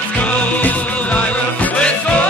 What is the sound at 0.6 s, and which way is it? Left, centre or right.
Music, left.